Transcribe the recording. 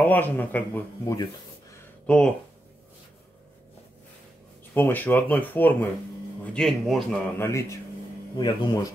Налажено как бы будет, то с помощью одной формы в день можно налить, ну, я думаю,